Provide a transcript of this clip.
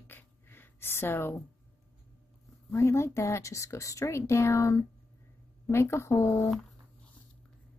So right like that, just go straight down, make a hole.